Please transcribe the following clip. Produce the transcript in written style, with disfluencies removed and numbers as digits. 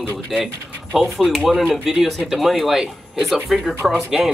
Single day. Hopefully one of the videos hit the money. Like, it's a finger cross game.